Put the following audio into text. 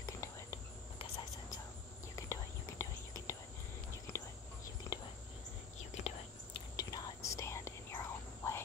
You can do it because I said so. You can do it, you can do it, you can do it, you can do it, you can do it, you can do it. Do not stand in your own way.